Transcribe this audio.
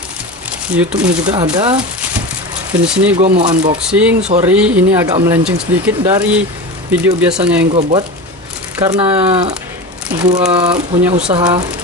YouTube-nya juga ada. Dan di sini gue mau unboxing. Sorry, ini agak melenceng sedikit dari video biasanya yang gue buat, karena gue punya usaha.